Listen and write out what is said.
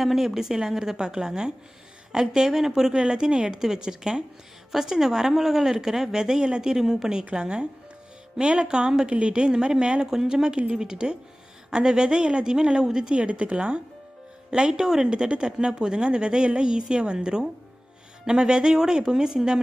சிந்தாமணி எப்படி செய்யலாங்கிறத பார்க்கலாங்க. அதுக்கு தேவையான பொருட்கள் எல்லாத்தையும் நான் எடுத்து வச்சுருக்கேன். ஃபஸ்ட்டு இந்த வரமிளகாவில் இருக்கிற விதை எல்லாத்தையும் ரிமூவ் பண்ணிக்கலாங்க. மேலே காம்பை கிள்ளிட்டு இந்த மாதிரி மேலே கொஞ்சமாக கிள்ளி விட்டுட்டு அந்த விதை எல்லாத்தையுமே நல்லா உதுத்தி எடுத்துக்கலாம். லைட்டாக ஒரு 2 தட்டு தட்டினா போதுங்க, அந்த விதையெல்லாம் ஈஸியாக வந்துடும். நம்ம விதையோடு எப்போவுமே சிந்தாமணி.